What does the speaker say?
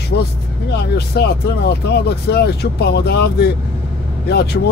Vozit, imam još sat vremena, ali tamo dok se ja iščupam odavde, ja ću